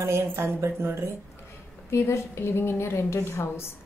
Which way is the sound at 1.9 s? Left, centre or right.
Left.